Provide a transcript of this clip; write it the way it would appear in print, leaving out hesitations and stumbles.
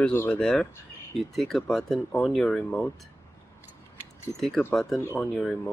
Over there, you take a button on your remote.